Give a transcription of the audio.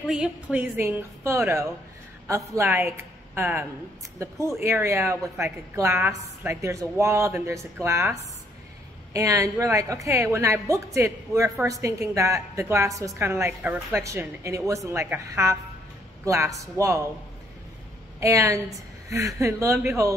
Pleasing photo of like the pool area with like a glass, like there's a wall, then there's a glass. And we're like, okay, when I booked it, we were first thinking that the glass was kind of like a reflection and it wasn't like a half glass wall. And lo and behold,